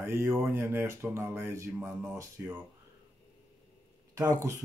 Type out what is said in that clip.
I on je nešto na leđima nosio. Tako su.